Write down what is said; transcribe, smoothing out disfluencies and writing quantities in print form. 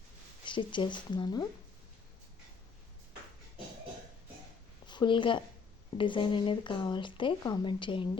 Stitch చేస్తున్నాను. ఫుల్గా design అనేది కావాల్సితే కామెంట్ చేయండి.